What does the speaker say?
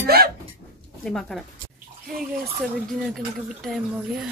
दिमाग खराब। Hey guys, अभी डिनर करने का भी टाइम हो गया।